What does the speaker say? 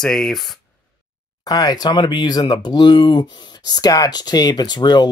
Safe. All right, so I'm going to be using the blue Scotch tape. It's real